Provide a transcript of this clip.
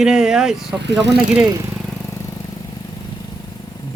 রে, এই শক্তি কাপুর নাকি রে?